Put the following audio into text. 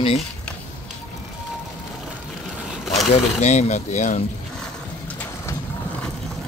I'll get his name at the end.